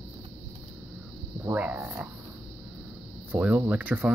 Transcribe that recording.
Raw. Foil, Electrify.